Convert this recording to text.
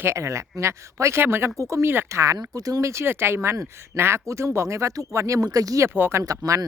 คะนั่นแหละนะเพราะไอ้แคะเหมือนกันกูก็มีหลักฐานกูถึงไม่เชื่อใจมันนะกูถึงบอกไงว่าทุกวันเนี่ยมึงก็เหี้ยพอกันกับมัน